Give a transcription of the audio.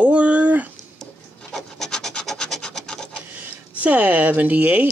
4, 78.